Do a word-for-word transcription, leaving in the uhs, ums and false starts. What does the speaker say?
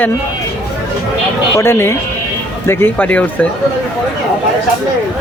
ওঠেনি, দেখি কয় টাকা উঠছে।